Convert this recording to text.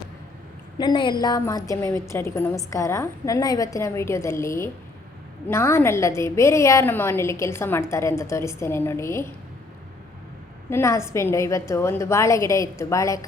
ನನ್ನ ಎಲ್ಲ ಮಾಧ್ಯಮ ಮಿತ್ರರಿಗೂ ನಮಸ್ಕಾರ. ನನ್ನ ಇವತ್ತಿನ ವಿಡಿಯೋದಲ್ಲಿ ನಾನಲ್ಲದೆ ಬೇರೆ ಯಾರು ನಮ್ಮ ಮನೆಯಲ್ಲಿ ಕೆಲಸ ಮಾಡ್ತಾರೆ ಅಂತ ತೋರಿಸ್ತೇನೆ ನೋಡಿ. ನನ್ನ ಹಸ್ಬೆಂಡು ಇವತ್ತು ಒಂದು ಬಾಳೆ ಗಿಡ ಇತ್ತು, ಬಾಳೆಕಾಯಿ.